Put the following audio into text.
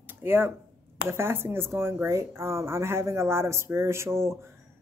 Yep, the fasting is going great. I'm having a lot of spiritual